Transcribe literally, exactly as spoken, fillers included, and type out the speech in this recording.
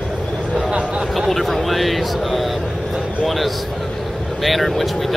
Uh, a couple different ways. Uh, one is the manner in which we